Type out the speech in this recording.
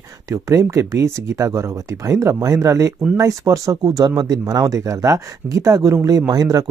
त्यो प्रेमकै बीच गीता गर्भवती भइन् र महेन्द्रले 19 वर्षको जन्मदिन मनाउँदै गर्दा गीता गुरुङले महेन्द्रको।